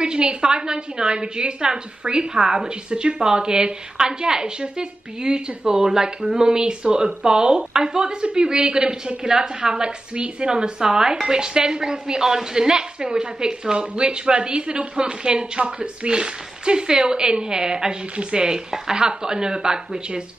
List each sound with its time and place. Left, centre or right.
0.0 s a woman's voice: right
2.9 s a woman's voice: right